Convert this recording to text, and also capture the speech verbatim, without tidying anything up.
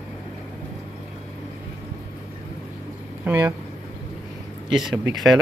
Come here. This is a big fella.